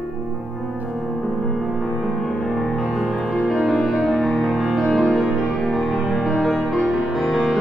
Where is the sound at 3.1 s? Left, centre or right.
Centre.